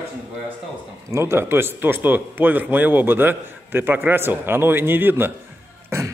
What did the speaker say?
Осталось там. Ну да, то есть то, что поверх моего бы, да, ты покрасил, оно и не видно.